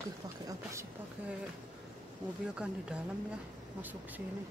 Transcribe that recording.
Pakai apa sih? Pakai mobil kan di dalam ya, masuk sini.